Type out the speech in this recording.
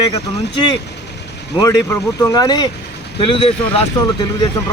వ్యతిరేకత నుంచి మోడీ ప్రభుత్వం కానీ, తెలుగుదేశం రాష్ట్రంలో తెలుగుదేశం.